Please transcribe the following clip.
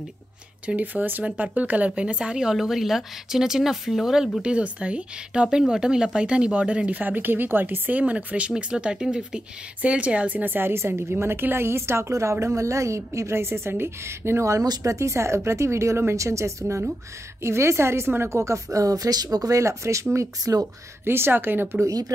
చూడండి, first one purple colour పైన sari all over ఇలా చిన్న చిన్న ఫ్లోరల్ బుటీస్ వస్తాయి. Top and bottom ఇలా పైథానీ బార్డర్ అండి. Fabric heavy quality. Same మనకు ఫ్రెష్ మిక్స్లో 1350 సేల్ చేయాల్సిన శారీస్ అండి ఇవి. మనకి ఇలా ఈ స్టాక్లో రావడం వల్ల ఈ ప్రైసెస్ అండి. నేను ఆల్మోస్ట్ ప్రతి వీడియోలో మెన్షన్ చేస్తున్నాను. ఇవే శారీస్ మనకు ఒకవేళ ఫ్రెష్ మిక్స్లో రీస్టాక్ అయినప్పుడు ఈ